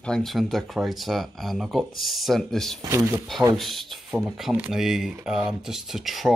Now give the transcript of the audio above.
Painter and decorator, and I got sent this through the post from a company just to try.